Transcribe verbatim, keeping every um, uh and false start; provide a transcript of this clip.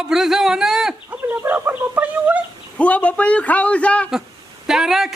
વાપરે છે મને. ફુવા બપૈયું ખાવું છે. તારા.